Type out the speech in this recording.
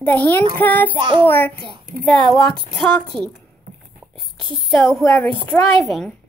The handcuffs or the walkie-talkie. So whoever's driving.